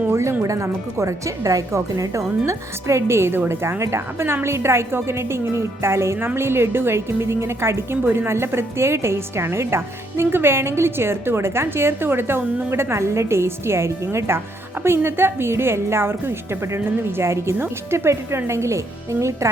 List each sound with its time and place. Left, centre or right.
0.1 s music: right
0.4 s a woman's voice: right